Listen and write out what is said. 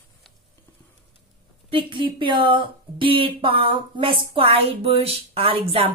Prickly pear, date palm, mesquite bush are examples.